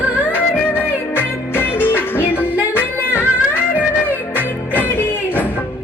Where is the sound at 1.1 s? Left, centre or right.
Left.